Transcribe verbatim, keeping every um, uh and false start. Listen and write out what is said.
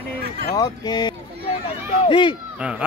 Okey. Di. Ha.